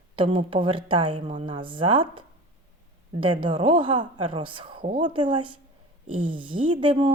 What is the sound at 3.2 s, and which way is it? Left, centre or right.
A woman's voice, centre.